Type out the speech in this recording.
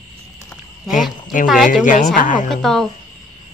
Nè, chúng ta đã chuẩn bị sẵn một cái tô.